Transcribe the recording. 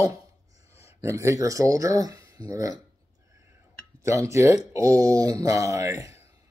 We're going to take our soldier. I'm going to dunk it. Oh my.